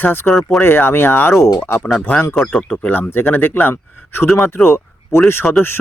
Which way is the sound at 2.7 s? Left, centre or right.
Left.